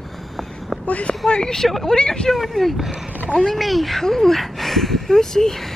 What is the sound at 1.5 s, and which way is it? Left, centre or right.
Speech, centre.